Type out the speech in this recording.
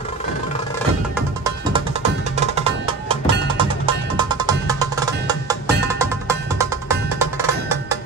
(no speech)